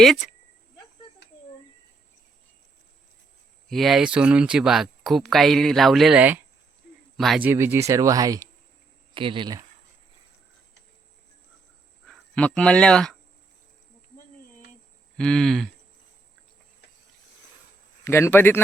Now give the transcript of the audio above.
हीच ही आहे सोनूंची बाग. खूप काही लावलेलं आहे, भाजी बिजी सर्व आहे केलेलं. मखमल्ल्या. गणपतीत.